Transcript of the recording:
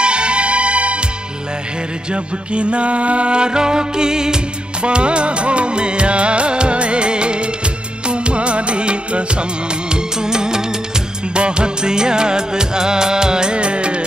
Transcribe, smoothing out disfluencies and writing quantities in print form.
लहर जब किनारों की बाहों में आए, तुम्हारी कसम तुम बहुत याद आए।